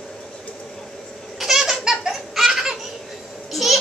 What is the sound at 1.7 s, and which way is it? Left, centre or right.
Belly laugh, centre.